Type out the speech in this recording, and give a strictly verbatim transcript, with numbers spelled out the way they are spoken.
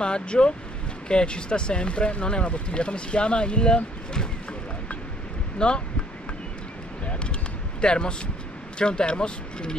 Omaggio che ci sta sempre, non è una bottiglia, come si chiama il? No? Thermos. Thermos. C'è un thermos, quindi.